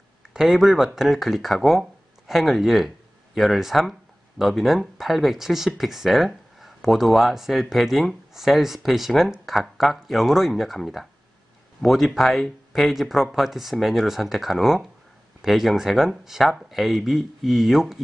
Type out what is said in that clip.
테이블 버튼을 클릭하고 행을 1, 열을 3, 너비는 870픽셀, border와 cell padding, cell spacing은 각각 0으로 입력합니다. Modify Page Properties 메뉴를 선택한 후 배경색은 #AB26.